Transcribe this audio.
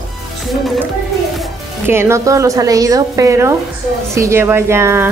Que no todos los ha leído, pero sí lleva ya.